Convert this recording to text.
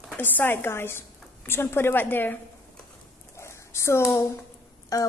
Aside, guys. I'm just gonna put it right there. So,